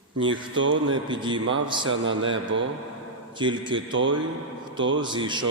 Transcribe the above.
Ніхто не підіймався на небо, тільки той, хто зійшов.